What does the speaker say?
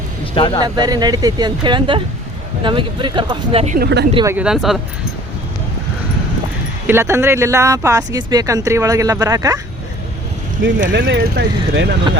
ಇಲ್ಲ, ಬರ್ರಿ ನಡಿತೈತಿ ಅಂತ ಹೇಳಂದ ನಮಗಿಬ್ರಿಗೆ ಕರ್ಕೊಂಡ್ ನೋಡನ್ರಿ ಇವಾಗ ವಿಧಾನಸೌಧ. ಇಲ್ಲ ತಂದ್ರೆ ಇಲ್ಲೆಲ್ಲ ಪಾಸ್ ಗೀಸ್ ಬೇಕಂತ್ರಿ ಒಳಗೆಲ್ಲ ಬರಾಕ. ನೀವು ನೆನ್ನೆನೇ ಹೇಳ್ತಾ ಇದ್ದಿದ್ರೆ ನಾನು.